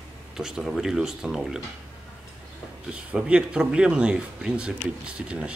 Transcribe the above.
То, что говорили, установлено. То есть объект проблемный, в принципе, действительно.